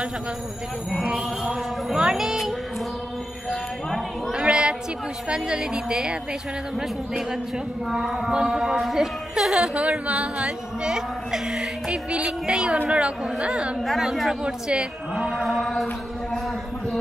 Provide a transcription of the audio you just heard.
সকাল ঘুম থেকে উঠে মর্নিং, আমরা যাচ্ছি পুষ্পাঞ্জলি দিতে। আর পেছনে তোমরা শুনতেই পাচ্ছ মন্ত্র পড়ছে, আমার মা হাসছে। এই ফিলিংটাই অন্যরকম না, মন্ত্র পড়ছে।